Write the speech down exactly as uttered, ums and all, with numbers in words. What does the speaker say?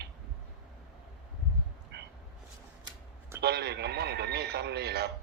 ส่วนเลขน้ำมนต์ก็มีซ้ำนี่แหละครับ